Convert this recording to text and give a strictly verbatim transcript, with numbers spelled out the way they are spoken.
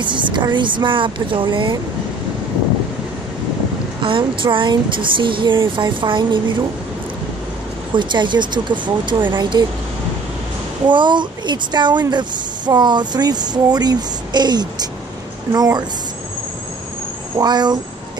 This is Charisma Apedole. I'm trying to see here if I find Nibiru, which I just took a photo and I did. Well, it's now in the three forty-eight north, while